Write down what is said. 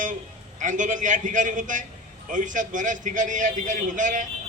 आंदोलन या ठिकाणी होत आहे, भविष्यात बऱ्याच ठिकाणी या ठिकाणी होणार आहे.